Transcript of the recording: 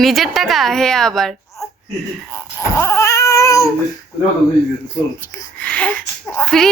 নিজের টাকা হে আবার। ফ্রি।